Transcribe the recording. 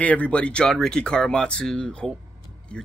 Hey everybody, John Ricky Karamatsu. Hope you're